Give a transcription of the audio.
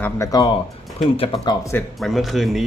ครับ แล้วก็เพิ่งจะประกอบเสร็จไปเมื่อคืนนี้